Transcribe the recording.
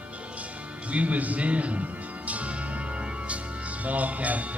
We was in small cafe.